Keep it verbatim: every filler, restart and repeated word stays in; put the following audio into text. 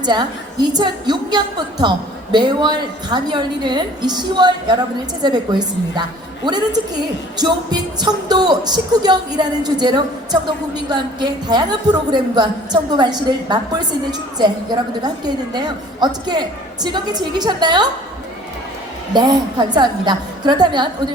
자, 이천육 년부터 매월 밤이 열리는 이 시월 여러분을 찾아뵙고 있습니다. 올해는 특히 주홍빛 청도 식후경이라는 주제로 청도 국민과 함께 다양한 프로그램과 청도 반시를 맛볼 수 있는 축제 여러분들과 함께 했는데요. 어떻게 즐겁게 즐기셨나요? 네, 감사합니다. 그렇다면 오늘